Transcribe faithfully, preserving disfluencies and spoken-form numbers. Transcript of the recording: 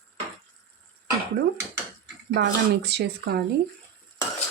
ఇప్పుడు బాగా మిక్స్ చేసుకోవాలి.